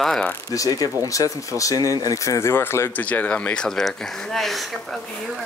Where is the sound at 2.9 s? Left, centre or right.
Left; by 5.0 s centre.